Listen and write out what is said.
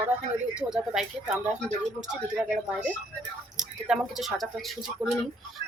এখন রেডি হচ্ছে, ও যাবে বাইকে। তো আমরা এখন বেরিয়ে পড়ছি, দিদিরা গেল বাইরে। তো তেমন কিছু সাজা সুযোগ করিনি।